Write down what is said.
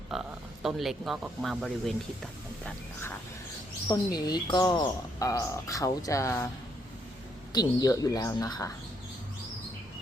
ต้นเล็กงอกออกมาบริเวณที่ตัดเหมือนกันนะคะ ต้นนี้ก็ เขาจะ กิ่งเยอะอยู่แล้วนะคะ